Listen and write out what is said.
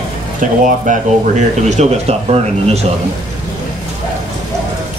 Take a walk back over here because we still got stuff burning in this oven.